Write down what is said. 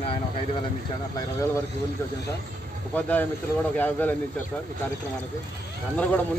ఆయన ఒక 5,000 అందించాడు. అట్లా 20,000 వరకు ఊరి నుంచి వచ్చింది సార్. ఉపాధ్యాయ మిత్రులు కూడా ఒక 50,000 అందించారు సార్ ఈ కార్యక్రమానికి. అందరూ కూడా.